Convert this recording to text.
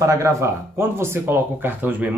Para gravar. Quando você coloca o cartão de memória,